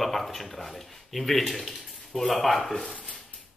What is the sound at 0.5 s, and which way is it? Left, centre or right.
Speech, centre.